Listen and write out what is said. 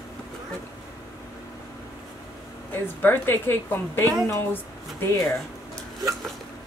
It's birthday cake from Big Nose Deer.